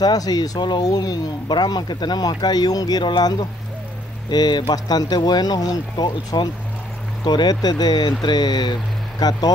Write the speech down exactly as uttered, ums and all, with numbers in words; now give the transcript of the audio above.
Y solo un Brahman que tenemos acá y un Girolando, eh, bastante buenos, un to- son toretes de entre catorce.